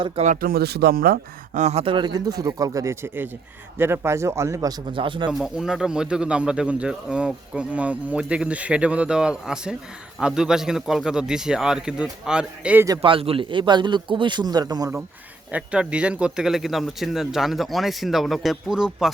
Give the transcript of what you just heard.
কালারটার মধ্যে শুধু আমরা হাতের কালারটা কিন্তু শুধু কলকা দিয়েছে। এই যে যেটা প্রাইস অনলি 550। আসলে ওনাটার মধ্যে কিন্তু আমরা দেখুন যে মধ্যে কিন্তু শেডের মধ্যে দেওয়া আছে, আর দুই পাশে কিন্তু কলকাতা দিছে। আর কিন্তু আর এই যে পাশগুলি, এই পাশগুলি খুবই সুন্দর একটা মনোরম একটা ডিজাইন করতে গেলে কিন্তু আমরা চিন্তা জানি তো অনেক চিন্তা ভাবনা পুরো।